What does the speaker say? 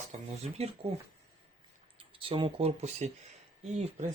Кастомну збірку в цьому корпусі. І, в принципі,